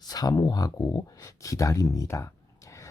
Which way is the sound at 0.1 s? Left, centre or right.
Left.